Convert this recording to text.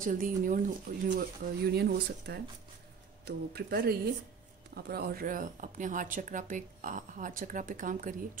जल्दी यूनियन हो सकता है, तो प्रिपेयर रहिए आप और अपने हार्ट चक्रा पे काम करिए।